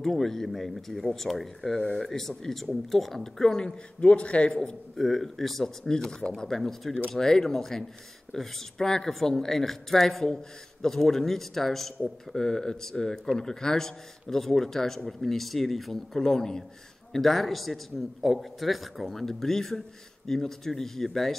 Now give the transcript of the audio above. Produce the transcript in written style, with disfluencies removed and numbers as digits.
Doen we hiermee met die rotzooi? Is dat iets om toch aan de koning door te geven of is dat niet het geval? Nou, bij Multatuli was er helemaal geen sprake van enige twijfel. Dat hoorde niet thuis op het Koninklijk Huis, maar dat hoorde thuis op het ministerie van Koloniën. En daar is dit ook terechtgekomen. En de brieven die Multatuli hierbij